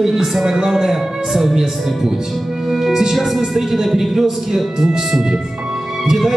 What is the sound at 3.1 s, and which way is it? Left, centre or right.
Speech, centre.